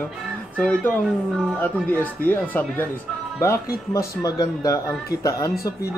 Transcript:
So ito ang ating DST. Ang sabi dyan is, bakit mas maganda ang kitaan sa Pilipinas?